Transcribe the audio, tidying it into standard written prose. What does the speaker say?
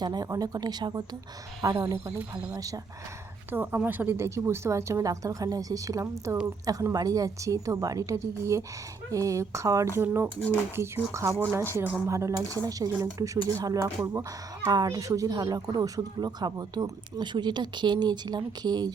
জানাই অনেক অনেক স্বাগত আর অনেক অনেক ভালোবাসা। তো আমার শরীর দেখি বুঝতে পারছো আমি ডাক্তারখানায় এসেছিলাম। তো এখন বাড়ি যাচ্ছি। তো বাড়িটারি গিয়ে খাওয়ার জন্য কিছু খাবো না, সেরকম ভালো লাগছে না, সেই জন্য একটু সুজির হালুয়া করব। আর সুজির হালুয়া করে ওষুধগুলো খাবো। তো সুজিটা খেয়ে নিয়েছিলাম, খেয়ে।